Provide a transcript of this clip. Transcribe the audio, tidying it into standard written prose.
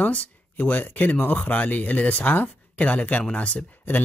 هو كلمة أخرى للإسعاف، كذلك غير مناسب. إذا.